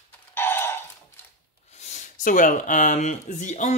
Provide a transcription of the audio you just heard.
So well, the